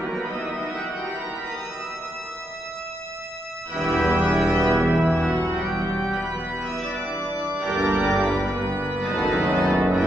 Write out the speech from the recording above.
(no speech)